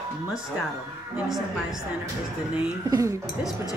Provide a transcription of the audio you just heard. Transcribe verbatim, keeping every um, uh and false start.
Moscato. Innocent Bystander is the name. This particular.